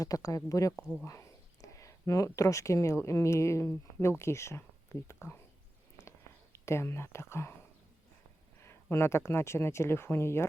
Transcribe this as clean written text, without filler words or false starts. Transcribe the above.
Така, як бурякова. Ну, трошки мілкіша квітка. Темна така. Вона так, наче на телефоні.